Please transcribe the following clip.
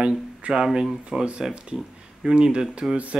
Driving for safety. You need to